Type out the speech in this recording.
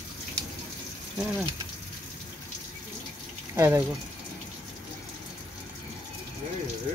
হ্যাঁ, এই দেখো।